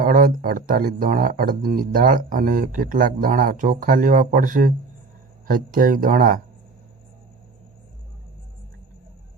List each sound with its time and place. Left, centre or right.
0.0 s speech: right